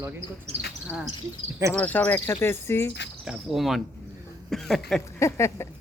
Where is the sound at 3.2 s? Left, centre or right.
Centre.